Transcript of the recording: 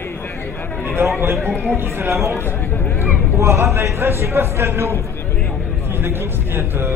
Évidemment qu'on aime beaucoup, qui fait la monte au haras de la Hêtraie chez Pascal Nou, fils de King's.